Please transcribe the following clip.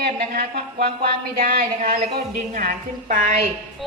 ๆนะคะ กว้างๆไม่ได้นะคะ แล้วก็ดึงหางขึ้นไป